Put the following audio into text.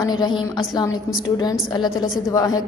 रहीम। अस्सलाम वालेकुम स्टूडेंट्स, अल्लाह ताला से दुआ है।